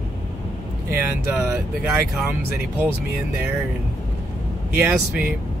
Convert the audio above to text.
And the guy comes and he pulls me in there and he asks me,